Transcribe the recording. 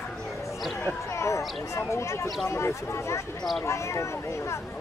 Evo, samo uđite tamo, recite zaštitaru na polnom ulazu.